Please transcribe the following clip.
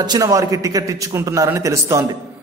నచ్చిన వారికి టికెట్ ఇచ్చుకుంటున్నారని తెలుస్తోంది.